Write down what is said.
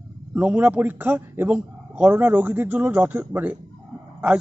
নমুনা পরীক্ষা এবং করোনা রোগীদের জন্য মানে।